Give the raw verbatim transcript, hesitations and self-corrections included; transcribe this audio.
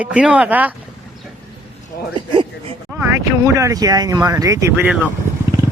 તીનો હતા. આંખી ઉડાડ છે આની મારે રેતી ભરેલો.